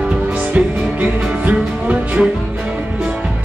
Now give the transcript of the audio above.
Speaking through the trees.